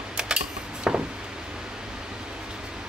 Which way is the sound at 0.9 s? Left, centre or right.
Centre.